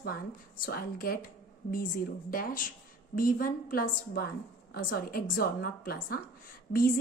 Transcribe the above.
1, so I'll get B0 dash, B1 plus 1, sorry, XOR, not plus, huh? B0.